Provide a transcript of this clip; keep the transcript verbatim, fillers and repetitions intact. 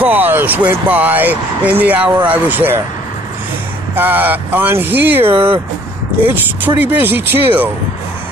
Cars went by in the hour I was there. Uh, on here, it's pretty busy too.